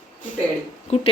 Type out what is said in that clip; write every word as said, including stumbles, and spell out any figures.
કુટેડી. કુટે.